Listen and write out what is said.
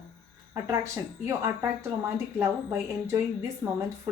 Attraction. You attract romantic love by enjoying this moment.